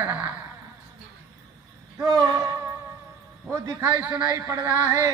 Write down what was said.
रहा तो वो दिखाई सुनाई पड़ रहा है।